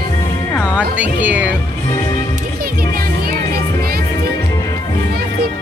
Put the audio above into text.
Oh, thank you. You can't get down here, Miss Nasty. Nasty.